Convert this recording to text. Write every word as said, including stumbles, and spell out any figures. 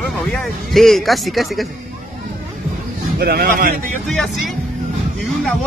Me movía de Sí, casi, casi, casi. Imagínate, yo estoy así y vi una bola.